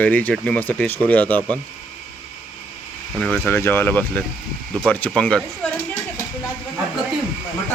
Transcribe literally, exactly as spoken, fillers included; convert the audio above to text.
कैरी चटणी मस्त टेस्ट करूया आता आपण. आणि बघा, सगळे जेवायला बसलेत दुपारची पंगत. अप्रतिम.